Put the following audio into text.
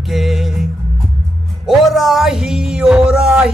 के। ओ राही ओ राही।